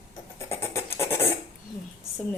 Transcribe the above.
ಸುಮ್ಮನೆ.